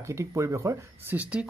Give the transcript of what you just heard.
প্ৰাকৃতিক পৰিৱেশৰ সৃষ্টি।